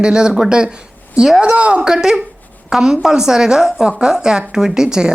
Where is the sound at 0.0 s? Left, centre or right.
Centre.